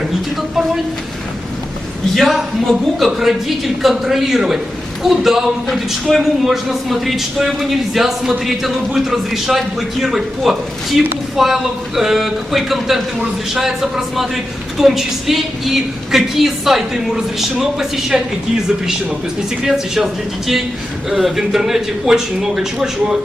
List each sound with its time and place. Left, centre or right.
2.1 s a woman's voice: centre
21.1 s a woman's voice: centre